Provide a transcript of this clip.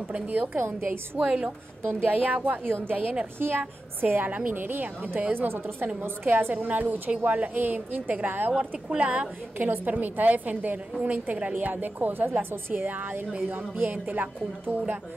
Comprendido que donde hay suelo, donde hay agua y donde hay energía, se da la minería. Entonces nosotros tenemos que hacer una lucha igual integrada o articulada que nos permita defender una integralidad de cosas, la sociedad, el medio ambiente, la cultura.